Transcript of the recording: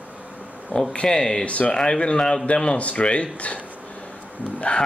Okay, so I will now demonstrate.